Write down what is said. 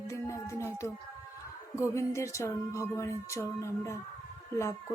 একদিন না একদিন হয়তো গোবিন্দের চরণ, ভগবানের চরণ আমরা লাভ।